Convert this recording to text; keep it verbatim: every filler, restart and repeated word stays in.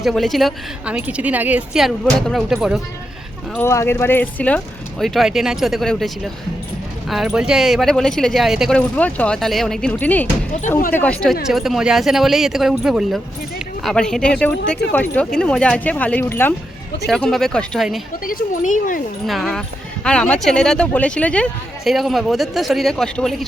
যে বলেছিল আমি কিছুদিন আগে এসেছি আর উঠবো না, তোমরা উঠে পড়ো। ও আগের বারে এসেছিলো, ওই টয় ট্রেন আছে ওতে করে উঠেছিল। আর বলছে এবারে বলেছিল যে এতে করে উঠবো, চ তাহলে, অনেকদিন উঠিনি, উঠতে কষ্ট হচ্ছে, ওতে মজা আসে না বলেই এতে করে উঠবে বললো। আবার হেঁটে হেঁটে উঠতে একটু কষ্ট, কিন্তু মজা আছে, ভালোই উঠলাম, সেরকমভাবে কষ্ট হয়নি। ওতে কিছু মনেই হয় না। না, আর আমার ছেলেরা তো বলেছিল যে সেই রকমভাবে ওদের তো শরীরে কষ্ট বলে কিছু।